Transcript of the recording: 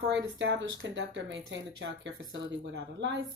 Operate, establish, conduct, or maintain a child care facility without a license.